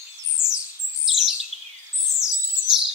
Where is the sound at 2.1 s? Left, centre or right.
Right.